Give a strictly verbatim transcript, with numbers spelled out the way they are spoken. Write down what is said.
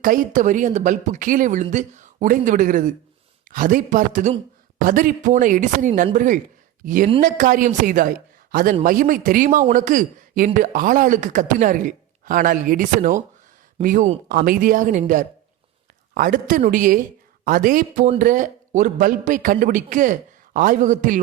கை தவறி அந்த பல்பு கீழே விழுந்து உடைந்து விடுகிறது. அதை பார்த்ததும் பதறிப்போன எடிசனின் நண்பர்கள், என்ன காரியம் செய்தாய், அதன் மகிமை தெரியுமா உனக்கு என்று ஆளாளுக்கு கத்தினார்கள். ஆனால் எடிசனோ மிகவும் அமைதியாக நின்றார். அடுத்த நொடியே அதே போன்ற ஒரு பல்பை கண்டுபிடிக்க ஆய்வகத்தில்.